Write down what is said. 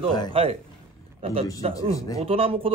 はい。なんか、 27日ですね。大人も子供。